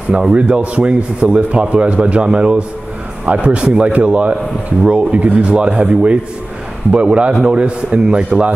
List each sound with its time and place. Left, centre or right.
0.1 s speech: right